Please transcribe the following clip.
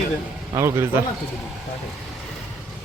आंघोळ करीत जा.